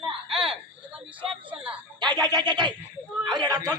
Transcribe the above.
ஆ. இது கொஞ்சம் சேர்த்து சொல்லலாம். டேய், டேய், டேய், டேய், டேய். அவரேடா.